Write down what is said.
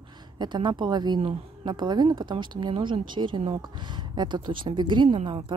Это наполовину. Наполовину, потому что мне нужен черенок. Это точно Бигрин, она